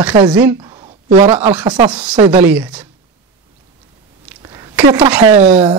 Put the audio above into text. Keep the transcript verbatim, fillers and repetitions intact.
المخازن وراء الخصاص في الصيدليات. كيطرح.